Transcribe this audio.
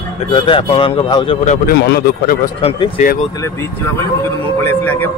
ଦେଖିପାରୁଥିବେ, ଆପଣମାନଙ୍କ ଭାଉଜ ପୁରାପୁରି ମନ ଦୁଃଖରେ ବସିଛନ୍ତି। ସିଏ କହୁଥିଲେ ବିଚ୍ ଯିବା ବୋଲି, କିନ୍ତୁ ମୁଁ ପଳେଇ ଆସିଲି ଆଗେ।